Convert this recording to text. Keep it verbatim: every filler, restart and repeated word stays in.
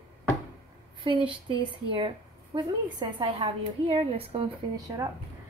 Finish this here with me. Since I have you here, let's go and finish it up.